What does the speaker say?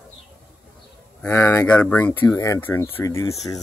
And I got to bring two entrance reducers.